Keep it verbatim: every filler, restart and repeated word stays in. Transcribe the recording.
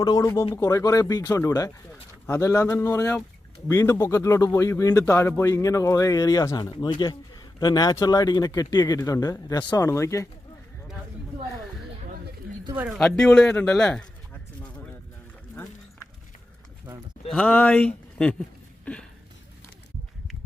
അങ്ങോട്ടും ഇങ്ങോട്ടും പോകുമ്പോൾ കുറേ കുറേ പീക്സ് ഉണ്ട് ഇവിടെ. അതെല്ലാം തന്നെ എന്ന് പറഞ്ഞാൽ വീണ്ടും പൊക്കത്തിലോട്ട് പോയി, വീണ്ടും താഴെ പോയി, ഇങ്ങനെ കുറേ ഏരിയാസാണ്. നോക്കിയേ, ഇവിടെ നാച്ചുറലായിട്ട് ഇങ്ങനെ കെട്ടിയൊക്കെ ഇട്ടിട്ടുണ്ട്. രസമാണ്. നോക്കിയേ, അടിപൊളിയായിട്ടുണ്ടല്ലേ? ഹായ്.